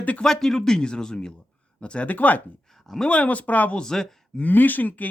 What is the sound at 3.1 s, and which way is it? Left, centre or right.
Speech, left.